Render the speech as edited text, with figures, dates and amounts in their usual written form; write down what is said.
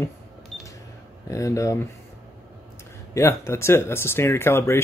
And yeah, that's it. That's the standard calibration.